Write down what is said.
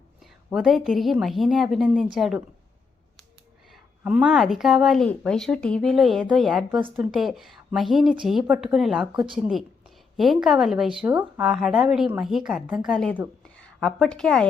ఉదయ్ తిరిగి మహీనే అభినందించాడు. అమ్మా అది కావాలి. వైషు టీవీలో ఏదో యాడ్ వస్తుంటే మహీని చెయ్యి పట్టుకుని లాక్కొచ్చింది. ఏం కావాలి వైషు? ఆ హడావిడి మహీకి అర్థం కాలేదు. అప్పటికే ఆ